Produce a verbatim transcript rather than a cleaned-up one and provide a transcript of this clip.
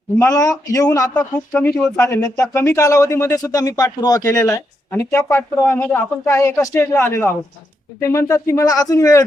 मला येऊन आता खूप कमी दिवस झालेले आहेत. त्या कमी कालावधीमध्ये सुद्धा मी पाठपुरावा केलेला आहे आणि त्या पाठपुराव्यामध्ये आपण काय एका स्टेजला आलेलो आहोत. ते म्हणतात की मला अजून वेळ.